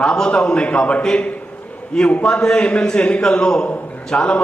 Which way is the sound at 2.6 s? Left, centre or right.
Left.